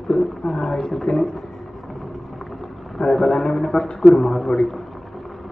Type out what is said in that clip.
ആവശ്യത്തിന്. അതേപോലെ തന്നെ പിന്നെ കുറച്ച് കുരുമുളക് പൊടി.